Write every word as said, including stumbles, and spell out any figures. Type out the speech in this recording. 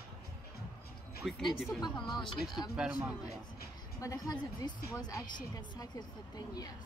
Quickly Next to developed. It's next to Paramount, but I'm not sure Paramount, yeah. But I heard that this was actually constructed for ten years.